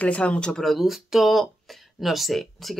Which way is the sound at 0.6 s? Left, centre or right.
Centre.